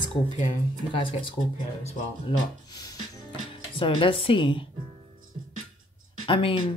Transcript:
Scorpio. You guys get Scorpio as well a lot. So let's see. I mean,